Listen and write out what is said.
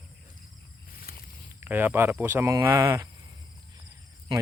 Kaya para po sa mga